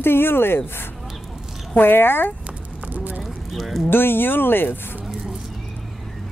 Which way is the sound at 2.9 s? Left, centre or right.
Right.